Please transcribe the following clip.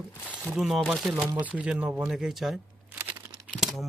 শুধু নব আছে, লম্বা সুইচের নব অনেকেই চায়।